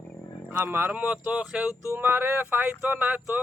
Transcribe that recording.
আমার মতো কেউ তোমারে পাইতো না তো।